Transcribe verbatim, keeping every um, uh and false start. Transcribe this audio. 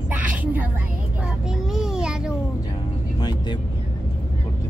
Ay, no sabía que era. Papi, míralo. Ya, Maite, por tu.